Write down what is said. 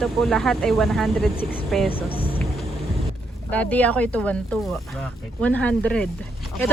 Ito po lahat ay 106 pesos. Daddy, ako ito tuwan-tuwa. Bakit? 100. Ito.